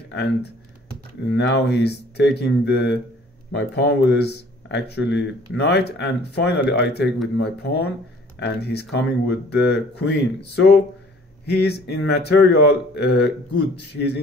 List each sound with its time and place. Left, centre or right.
0.1 s speech: left
11.4 s speech: left